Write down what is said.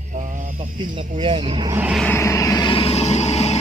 Backfill na po yan.